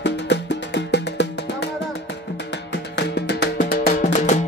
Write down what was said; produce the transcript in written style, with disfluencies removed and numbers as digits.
(no speech)